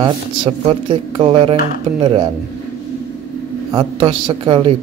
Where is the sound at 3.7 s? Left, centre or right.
Centre.